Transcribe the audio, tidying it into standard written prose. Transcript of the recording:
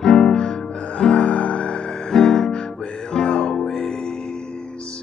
I will always.